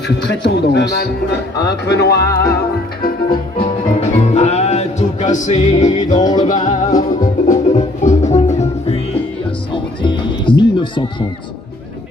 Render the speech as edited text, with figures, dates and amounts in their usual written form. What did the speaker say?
Fut très tendance. Un peu noir, a tout cassé dans le bar, puis a senti. 1930.